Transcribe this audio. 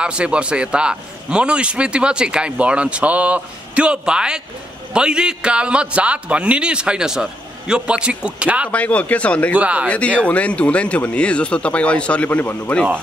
400 वर्ष यता मनुस्मृतिमा चाहिँ काहीँ वर्णन छ। त्यो बाहेक वैदिक कालमा जात भन्ने नै छैन सर। यो पछि कुख्यात तपाईँको के छ भनेदेखि यदि यो हुँदैन थियो भने जस्तो तपाईँको अहिले सरले पनि भन्नुभयो नि।